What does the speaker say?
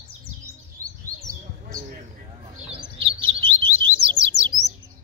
(no speech)